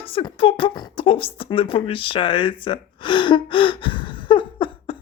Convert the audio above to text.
Попа товста не поміщається.